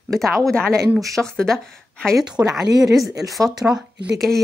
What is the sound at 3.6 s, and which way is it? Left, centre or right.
Speech, right.